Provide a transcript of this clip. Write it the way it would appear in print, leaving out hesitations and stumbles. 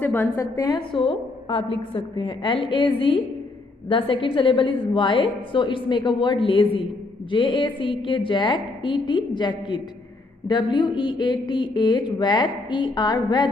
से बन सकते हैं, सो आप लिख सकते हैं LAZ, the second syllable is Y, so it's make a word lazy. JACK jack, ET jacket, WEATH weath, ER weather.